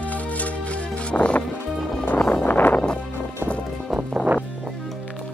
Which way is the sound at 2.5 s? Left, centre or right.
Left.